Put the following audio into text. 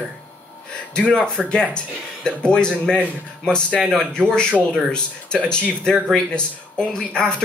Do not forget that boys and men must stand on your shoulders to achieve their greatness only after.